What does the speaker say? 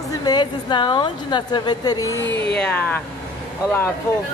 11 meses na onde? Na sorveteria. Olá, fofo.